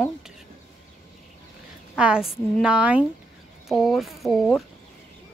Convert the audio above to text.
As 944.